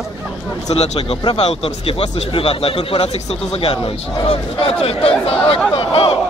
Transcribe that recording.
Co dlaczego? Prawa autorskie, własność prywatna, korporacje chcą to zagarnąć. Skacze, ten za akta!